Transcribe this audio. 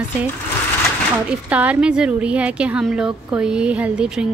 से। और इफ़्तार में ज़रूरी है कि हम लोग कोई हेल्दी ड्रिंक।